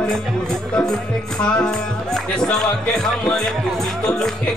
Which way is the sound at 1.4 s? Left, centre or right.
Centre.